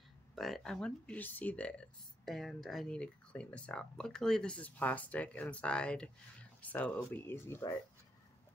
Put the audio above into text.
But I wanted you to see this, and I need to clean this out. Luckily, this is plastic inside, so it'll be easy, but